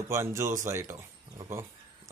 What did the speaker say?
ഇപ്പോൾ 5 ദിവസമായിട്ടോ. അപ്പോൾ